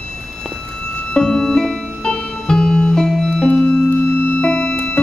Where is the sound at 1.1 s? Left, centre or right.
Centre.